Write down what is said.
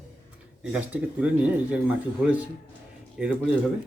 এই গাছটাকে তুলে নিয়ে এই যে আমি মাটি ভরেছি, এর উপরে এভাবে।